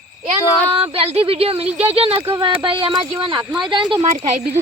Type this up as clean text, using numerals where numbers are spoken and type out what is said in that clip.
એનો પહેલથી વિડીયો મિલી જજો ને કે ભાઈ એમાં જીવન હાથમાં આવી જાય ને તો માર ખાય બીજું.